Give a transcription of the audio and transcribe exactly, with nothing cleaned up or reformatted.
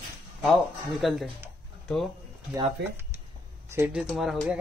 आओ निकलते. तो यहाँ पे सेठ जी, तुम्हारा हो गया.